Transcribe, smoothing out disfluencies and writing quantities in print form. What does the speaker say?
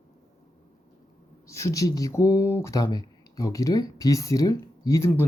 수직이고 그 다음에 여기를 BC를 2등분.